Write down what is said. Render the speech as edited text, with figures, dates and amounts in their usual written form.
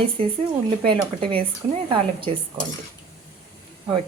వేసేసి ఉల్లిపాయలు ఒకటి వేసుకుని తాలింపు చేసుకోండి. ఓకే.